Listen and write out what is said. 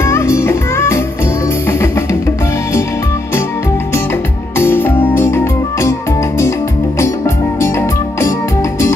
(no speech)